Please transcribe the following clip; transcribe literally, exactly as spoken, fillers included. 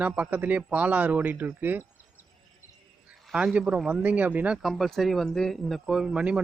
பக்கத்துலேயே பாலாறு ஓடிட்டு இருக்கு. காஞ்சிபுரம் வந்தீங்க அப்படின்னா கம்பல்சரி வந்து இந்த கோவில் மணிமண்டபம்.